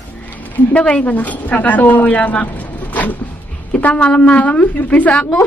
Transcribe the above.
どこ行くの？ Kakatoyama. Kita malam-malam, besok aku.